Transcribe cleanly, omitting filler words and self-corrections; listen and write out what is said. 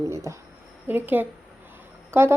이렇게 까다.